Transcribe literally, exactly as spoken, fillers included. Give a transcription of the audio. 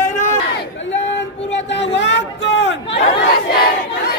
कल्याण पूर्वाचा वाघ कोण?